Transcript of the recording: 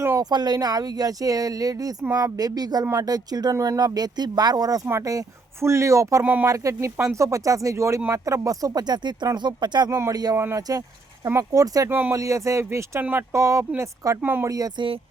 Offer લઈને આવી ગયા છે લેડીઝમાં બેબી ગર્લ માટે ચિલ્ડ્રન વેરના 2થી 12 વર્ષ માટે ફૂલ્લી ઓફરમાં. માર્કેટની 550ની જોડી માત્ર 250થી 350માં મળી જવાના છે. એમાં કોટ સેટમાં મળી જશે, વેસ્ટર્નમાં ટોપ ને સ્કર્ટમાં મળી જશે.